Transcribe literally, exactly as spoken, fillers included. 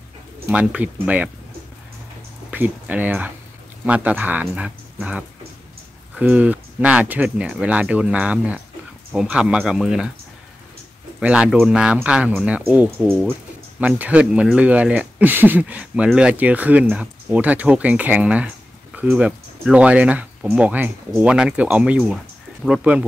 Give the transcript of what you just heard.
มันผิดแบบ ผิดอะไรอะ มาตรฐานครับนะครับ คือหน้าเชิดเนี่ย เวลาโดนน้ำเนี่ย ผมขับมากับมือนะ เวลาโดนน้ำข้างถนนเนี่ยโอ้โห มันเชิดเหมือนเรือเลย เหมือนเรือเจอคลื่นนะครับโอ้ถ้าโชคแข็งๆนะ คือแบบลอยเลยนะ ผมบอกให้โอ้โหวันนั้นเกือบเอาไม่อยู่ รถเพื่อนผม